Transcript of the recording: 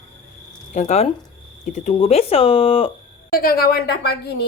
Kawan-kawan, kita tunggu besok. Kawan-kawan, dah pagi ni.